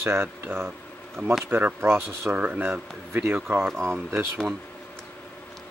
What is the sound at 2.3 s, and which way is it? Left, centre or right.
Speech, right.